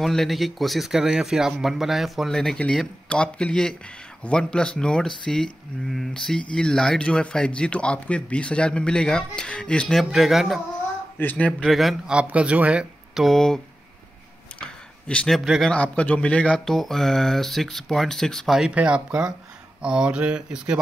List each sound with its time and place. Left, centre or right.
0.0 s speech: centre
9.9 s speech: centre
11.1 s a man's voice: centre
11.6 s speech: centre
12.1 s speech: centre
13.1 s speech: centre
14.6 s a sound: centre
15.6 s speech: centre
18.8 s speech: centre